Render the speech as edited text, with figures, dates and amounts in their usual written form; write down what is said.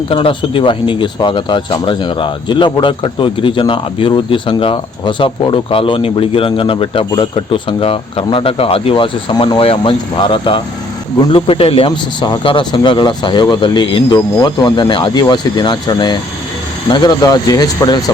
ಕನ್ನಡ ಸುದ್ದಿವಾಹಿನಿಗೆ ಸ್ವಾಗತ. ಚಾಮರಾಜನಗರ ಜಿಲ್ಲಾ ಬುಡಕಟ್ಟು ಗಿರಿಜನ ಅಭಿವೃದ್ಧಿ ಸಂಘ, ಹೊಸಪೋಡು ಕಾಲೋನಿ ಬಿಳಿಗಿರಿರಂಗನ ಬೆಟ್ಟ ಬುಡಕಟ್ಟು ಸಂಘ, ಕರ್ನಾಟಕ ಆದಿವಾಸಿ ಸಮನ್ವಯ ಮಂಚ್ ಭಾರತ, ಗುಂಡ್ಲುಪೇಟೆ ಲ್ಯಾಂಪ್ಸ್ ಸಹಕಾರ ಸಂಘಗಳ ಸಹಯೋಗದಲ್ಲಿ ಇಂದು 31ನೇ ಆದಿವಾಸಿ ದಿನಾಚರಣೆ ನಗರದ ಜೆಎಚ್ ಪಟೇಲ್.